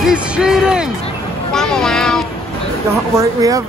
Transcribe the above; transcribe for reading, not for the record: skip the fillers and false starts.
He's cheating! Wow, wow. We have